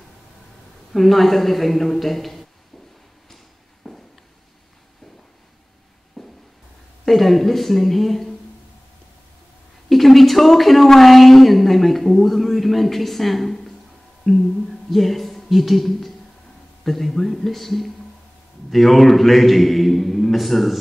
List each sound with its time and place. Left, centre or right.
0.9 s a woman's voice: centre
3.8 s walk: centre
6.2 s a sound: centre
7.1 s a woman's voice: centre
9.8 s a woman's voice: centre